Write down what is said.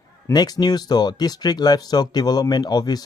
Next news to District Livestock Development Officer.